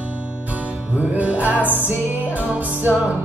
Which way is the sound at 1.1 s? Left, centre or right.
Right.